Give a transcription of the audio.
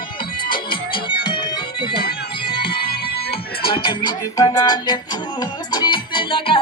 मगे मीत बना ले तू प्रीत लगा।